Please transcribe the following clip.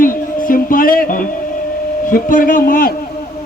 सिंपाळे, हिप्परगा माळ.